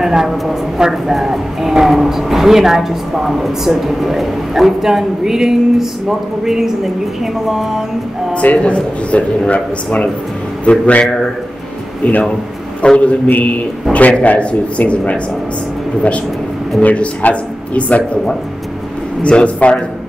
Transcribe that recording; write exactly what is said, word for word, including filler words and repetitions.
And I were both a part of that, and he and I just bonded so deeply. We've done readings, multiple readings, and then you came along. Uh, Sid, I just have to interrupt, is one of the rare, you know, older than me trans guys who sings and writes songs professionally. And there just has, he's like the one. So as far as